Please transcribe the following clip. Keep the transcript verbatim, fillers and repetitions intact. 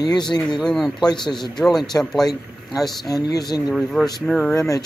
Using the aluminum plates as a drilling template and using the reverse mirror image.